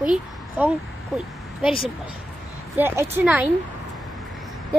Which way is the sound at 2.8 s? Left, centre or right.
Centre.